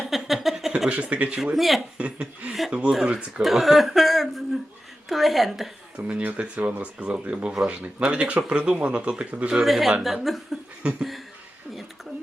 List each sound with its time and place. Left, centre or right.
0.0 s a sound: centre
0.9 s speech: centre
1.5 s speech: centre
2.0 s speech: centre
2.5 s speech: centre
3.4 s speech: centre
6.0 s speech: right
9.6 s speech: centre
10.8 s speech: right